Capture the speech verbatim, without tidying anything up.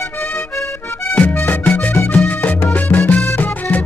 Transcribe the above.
(no speech)